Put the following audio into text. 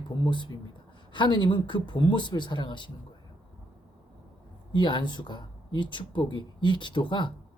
본 모습입니다. 하느님은 그 본 모습을 사랑하시는 거예요. 이 안수가, 이 축복이, 이 기도가.